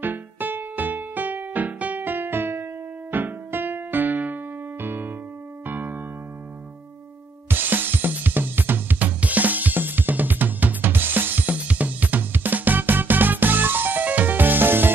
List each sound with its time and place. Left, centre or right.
0.0 s music: right
3.1 s electric piano: right
4.8 s keyboard: right
5.7 s electric piano: right
7.4 s drum kit: right